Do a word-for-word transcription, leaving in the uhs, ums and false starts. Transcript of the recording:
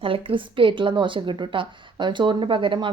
നല്ല ക്രിസ്പി ആയിട്ടുള്ള ദോശ കിട്ടും കേട്ടോ. ചോറിന് പകരം.